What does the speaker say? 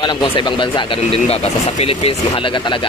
Alam kung sa ibang bansa, ganun din ba? Basta sa Philippines, mahalaga talaga.